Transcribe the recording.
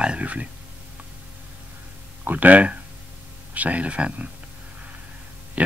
Høflig. Goddag, sagde elefanten. Jeg